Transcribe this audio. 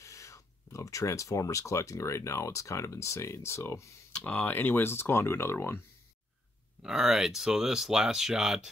of Transformers collecting right now. It's kind of insane. So anyways, let's go on to another one. All right, so this last shot,